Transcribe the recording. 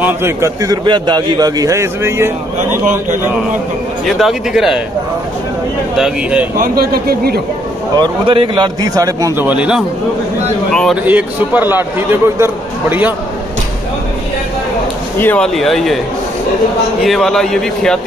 531 रुपया। दागी बागी है इसमें, ये दागी दिख रहा है, दागी है। 531 पूछो। और उधर एक लाट थी 550 वाली ना, और एक सुपर लाट थी देखो इधर बढ़िया, ये वाली है, ये वाला, ये भी ख्याति।